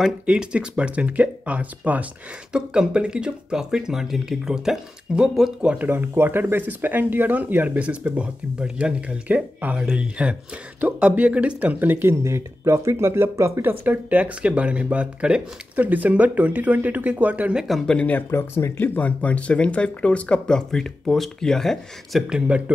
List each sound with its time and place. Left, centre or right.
0.3 s speech: centre
2.5 s speech: centre
5.8 s speech: right; by 8.9 s centre
9.3 s speech: right
15.7 s speech: right
18.3 s speech: left
18.9 s speech: left; by 22.2 s centre